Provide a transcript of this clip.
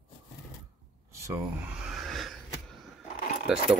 So that's the